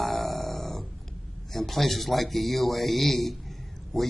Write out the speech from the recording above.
In places like the UAE, we